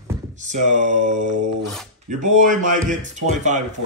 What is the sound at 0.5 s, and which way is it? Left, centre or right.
Speech, right.